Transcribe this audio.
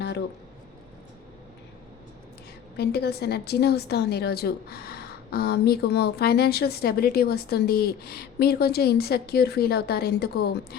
Pentacles ఎనర్జీనే వస్తూ ఉంది ఈరోజు. మీకు ఫైనాన్షియల్ స్టెబిలిటీ వస్తుంది. మీరు కొంచెం ఇన్సెక్యూర్ ఫీల్ అవుతారు ఎందుకో.